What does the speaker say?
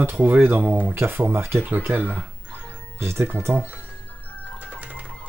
Trouvé dans mon Carrefour Market local. J'étais content.